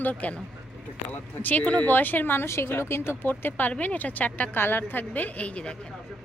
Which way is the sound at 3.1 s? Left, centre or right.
Left.